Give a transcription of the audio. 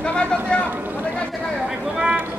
構えとってよ。お願いしてからよ。